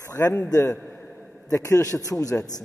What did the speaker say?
Fremde der Kirche zusetzen.